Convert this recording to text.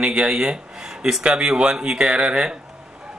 गया ये, इसका भी 1 E का एरर है।